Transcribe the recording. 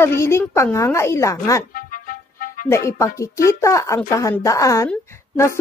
Sariling pangangailangan na ipakikita ang kahandaan na.